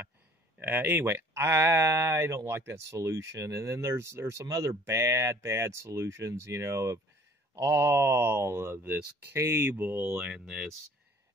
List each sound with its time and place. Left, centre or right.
0.6 s speech: right
10.1 s speech: centre